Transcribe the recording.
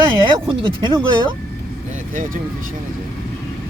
에어컨 이거 되는 거예요? 네, 돼요. 좀 있으면 시원해져요.